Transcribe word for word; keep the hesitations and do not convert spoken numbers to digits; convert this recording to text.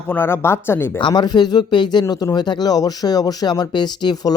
আপনারা বাচ্চা নেবেন। আমার ফেসবুক পেজে নতুন হয়ে থাকলে অবশ্যই অবশ্যই আমার পেজটি ফলো।